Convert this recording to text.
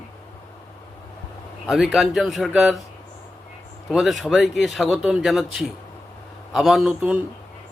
আমি কাঞ্চন সরকার তোমাদের সবাইকে স্বাগতম জানাচ্ছি আমার নতুন।